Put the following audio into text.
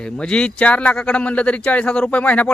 म्हणजे 4 लाखाकडे म्हणलं तरी 40,000 रुपये महिना.